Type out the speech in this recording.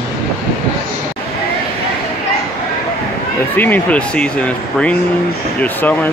The theming for the season is bring your summer